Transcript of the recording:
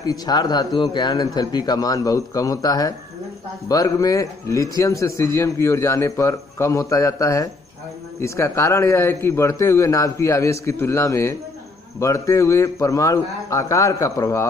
कि क्षार धातुओं के आयन एंथैल्पी का मान बहुत कम होता है। वर्ग में लिथियम से सीजियम की ओर जाने पर कम होता जाता है। इसका कारण यह है कि बढ़ते हुए नाभिकीय आवेश की तुलना में बढ़ते हुए परमाणु आकार का प्रभाव।